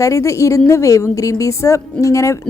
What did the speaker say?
കാര്യം ഇത് ഇരുന്ന് വേവും. ഗ്രീൻ പീസ് ഇങ്ങനെ.